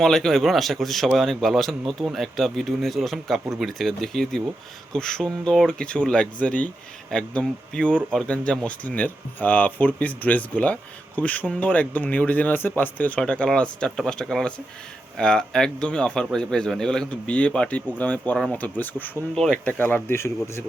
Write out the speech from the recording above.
আলাইকুম এভরিওয়ান, আশা করছি সবাই অনেক ভালো আছেন। নতুন একটা ভিডিও নিয়ে চলে আসলাম কাপড় বিডি থেকে। দেখিয়ে দিব খুব সুন্দর কিছু লাক্সারি একদম পিওর অর্গানজা মসলিনের 4 পিস ড্রেসগুলা। খুবই সুন্দর, একদম নিউ ডিজাইন আছে, 5 থেকে 6টা কালার আছে, 4টা 5টা কালার আছে। একদমই অফার প্রাইসে পেয়ে যাবেন। এগুলো কিন্তু বিয়ে পার্টি প্রোগ্রামে পরার মতো ড্রেস। খুব সুন্দর একটা কালার দিয়ে শুরু করতেছি।